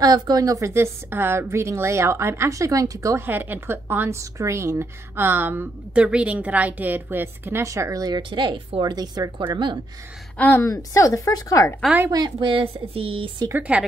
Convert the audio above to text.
Of going over this reading layout, I'm actually going to go ahead and put on screen the reading that I did with Ganesha earlier today for the third quarter moon. So the first card, I went with the Secret